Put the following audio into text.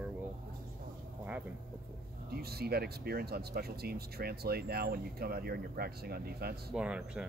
Will happen, hopefully. Do you see that experience on special teams translate now when you come out here and you're practicing on defense? 100%.